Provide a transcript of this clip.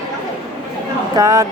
Ka.